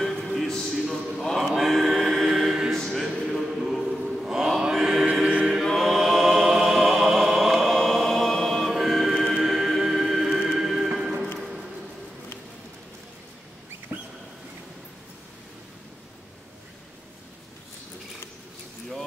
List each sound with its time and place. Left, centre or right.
0.0 s a sound: centre
1.6 s chant: centre
4.6 s mantra: centre
5.0 s music: centre
5.8 s music: centre
11.3 s a sound: centre
13.9 s rodents: right